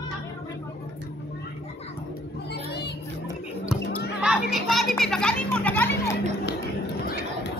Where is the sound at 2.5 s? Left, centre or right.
Left.